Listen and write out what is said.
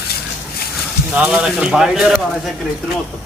শালার একটা বাইরে বানাইছে একটা এর মতো।